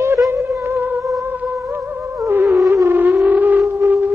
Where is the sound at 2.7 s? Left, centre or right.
Right.